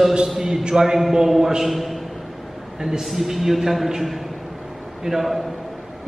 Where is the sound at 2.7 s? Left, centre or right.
Centre.